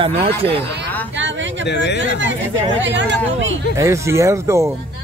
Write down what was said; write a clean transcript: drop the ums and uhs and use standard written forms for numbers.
Anoche. Ya ven, ya pero yo no comí. Es cierto.